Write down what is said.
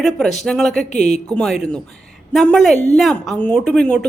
പ്രശ്നങ്ങളൊക്കെ കേൾക്കുമായിരുന്നു. നമ്മളെല്ലാം അങ്ങോട്ടും ഇങ്ങോട്ടും.